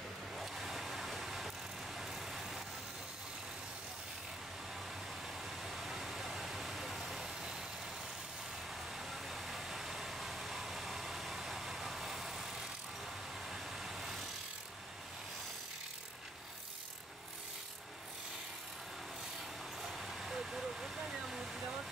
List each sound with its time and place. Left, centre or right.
0.4 s vehicle: centre
5.2 s vehicle: centre
8.6 s vehicle: centre
19.8 s vehicle: centre